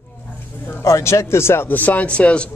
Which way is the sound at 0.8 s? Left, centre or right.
Left.